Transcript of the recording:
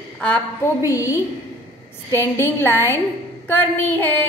आपको भी standing line करनी है।